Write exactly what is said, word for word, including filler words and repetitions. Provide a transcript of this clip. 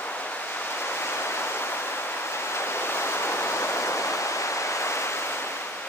(no speech)